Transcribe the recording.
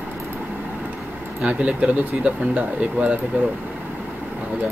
यहाँ क्लिक कर दो, सीधा फंडा, एक बार ऐसे करो, आ गया।